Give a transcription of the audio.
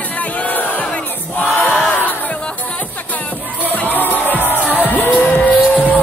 Да, есть что говорить. Забыла. Знаешь, такая.